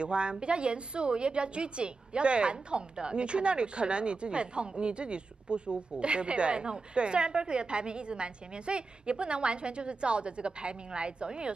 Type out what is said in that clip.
欢比较严肃，也比较拘谨，比较传统的。你去那里可能你自己会很痛苦，你自己不舒服，对不对？对。虽然 Berkeley 的排名一直蛮前面，所以也不能完全就是照着这个排名来走，因为有。